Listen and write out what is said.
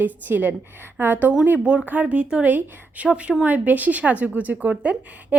ছিলেন। তো উনি বোরখার ভিতরেই সবসময় বেশি সাজুগুজু করতেন।